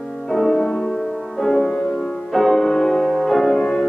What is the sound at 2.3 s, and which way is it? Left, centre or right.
Music, centre.